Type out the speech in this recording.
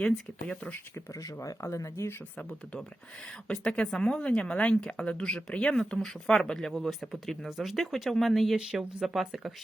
То я трошечки переживаю, але надію, що все буде добре. Ось таке замовлення, маленьке, але дуже приємно, тому що фарба для волосся потрібна завжди, хоча в мене є ще в запасиках.